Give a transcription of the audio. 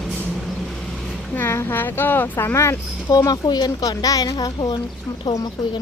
นะคะก็สามารถโทรมาคุยกันก่อนได้นะคะ โทรมาคุยกัน